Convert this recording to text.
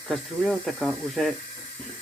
Каструля така вже.